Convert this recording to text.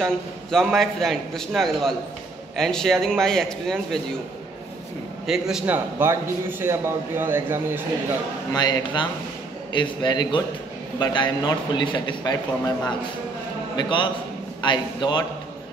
From my friend Krishna Agrawal and sharing my experience with you. Hey Krishna, what did you say about your examination result? My exam is very good, but I am not fully satisfied for my marks because I got